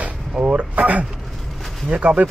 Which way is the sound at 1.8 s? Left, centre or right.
Right.